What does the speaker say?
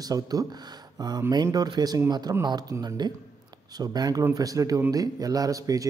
South, main door facing మాత్రం north ఉందండి. So bank loan facility ఉంది, LRS pay.